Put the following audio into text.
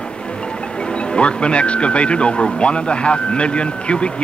Workmen excavated over 1.5 million cubic